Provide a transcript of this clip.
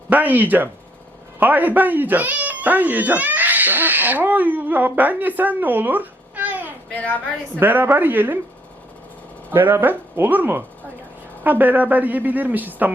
Ben yiyeceğim. Hayır, ben yiyeceğim. Ben yiyeceğim. Ay ya, ben yesem ne olur? Beraber yesek. Beraber yiyelim. Beraber olur mu? Olur. Ha, beraber yiyebilirmişiz, tamam.